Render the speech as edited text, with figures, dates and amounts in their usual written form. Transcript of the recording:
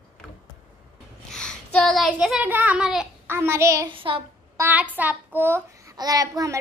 तो गाइस, कैसा लगा हमारे सब पार्ट्स आपको? अगर आपको हमारे